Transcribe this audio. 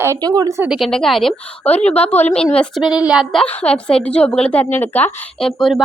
ഏറ്റവും കൂടുതൽ ശ്രദ്ധിക്കേണ്ട കാര്യം, ഒരു രൂപ പോലും ഇൻവെസ്റ്റ്മെൻറ്റ് ഇല്ലാത്ത വെബ്സൈറ്റ് ജോബുകൾ തിരഞ്ഞെടുക്കുക. ഒരുപാട്.